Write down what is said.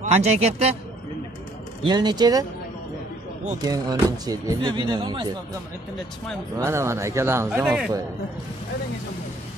Qanchaga ketdi? Yil necha edi? 2010-yil 50 millionga ketdi. Internet chiqmaymi? Mana akalarimizni olib qo'ydi.